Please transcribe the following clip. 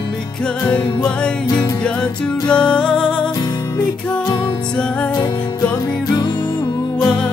ไม่เคยไว้ยังอยากจะรักไม่เข้าใจ ก็ไม่รู้ว่า